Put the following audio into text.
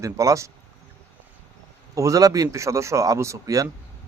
পলাশ, উপজেলা বিএনপি সদস্য আবু সুফিয়ান।